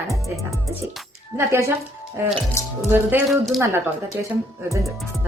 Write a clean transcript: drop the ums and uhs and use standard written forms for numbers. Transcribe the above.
രണ്ടാമത്തെ ഷെയ്ഡ്. ഇതിന് അത്യാവശ്യം വെറുതെ ഒരു ഇതൊന്നല്ല കേട്ടോ, ഇത് അത്യാവശ്യം ഇതുണ്ട്.